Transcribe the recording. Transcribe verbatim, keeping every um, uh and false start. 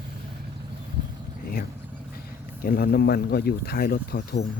นี่ครับ แกลลอนน้ำมันก็อยู่ท้ายรถทอทง